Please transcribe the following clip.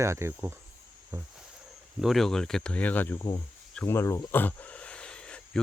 되고 노력을 이렇게 더 해가지고 정말로.